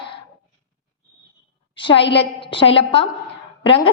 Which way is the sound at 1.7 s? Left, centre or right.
Left.